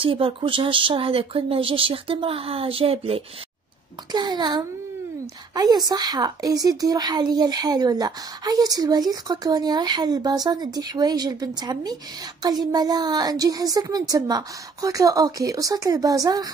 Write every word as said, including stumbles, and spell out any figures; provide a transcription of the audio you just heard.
برك وجه الشر هذا كل ما جاش يخدم راه جاب لي. قلت لها أنا هيا صحة يزيد يروح عليا الحال ولا. عيطت الوليد قلت له راني رايحة للبازار ندي حوايج لبنت عمي، قال لي مالا نجي نهزك من تما. قلت له OK. وصلت للبازار.